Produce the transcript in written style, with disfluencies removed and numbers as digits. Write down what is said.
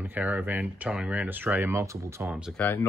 Caravan towing around Australia multiple times, okay?